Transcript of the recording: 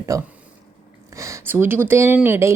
കേട്ടോ. സൂചി കുത്തുന്നതിനിടയിൽ.